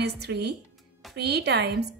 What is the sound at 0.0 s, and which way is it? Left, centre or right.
A woman's voice, right.